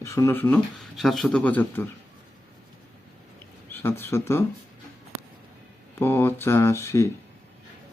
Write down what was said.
0 0 775, 785।